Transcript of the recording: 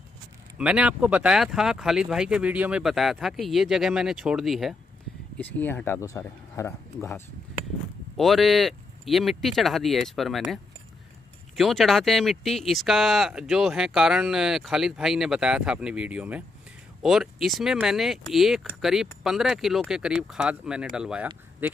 मैंने आपको बताया था, खालिद भाई के वीडियो में बताया था कि ये जगह मैंने छोड़ दी है, इसकी ये हटा दो सारे हरा घास, और ये मिट्टी चढ़ा दी है इस पर मैंने। क्यों चढ़ाते हैं मिट्टी, इसका जो है कारण खालिद भाई ने बताया था अपनी वीडियो में। और इसमें मैंने एक करीब 15 किलो के करीब खाद मैंने डलवाया। देखिए।